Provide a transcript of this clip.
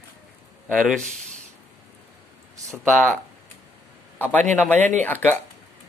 Harus serta apa ini namanya nih, agak.